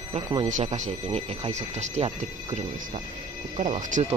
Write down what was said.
がこの西明石駅に快速としてやってくるのですが、ここからは普通と。